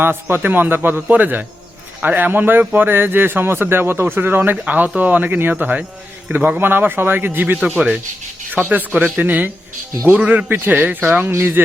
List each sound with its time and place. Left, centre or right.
0.0 s a man's voice: right
4.5 s a man's voice: right